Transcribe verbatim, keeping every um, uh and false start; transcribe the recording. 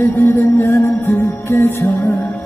그랬냐는 그 계절.